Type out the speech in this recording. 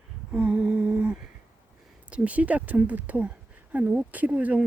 지금 시작 전부터 한 5km 정도.